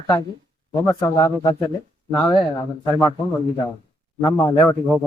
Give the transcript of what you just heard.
ಆಗಿ 9600 ಖರ್ಚಲ್ಲಿ ನಾವೇ ಅದನ್ನು ಸರಿ ಮಾಡ್ಕೊಂಡು ಈಗ ನಮ್ಮ ಲೇಔಟಿಗೆ ಹೋಗುವ.